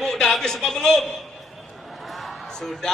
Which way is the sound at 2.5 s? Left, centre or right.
Centre.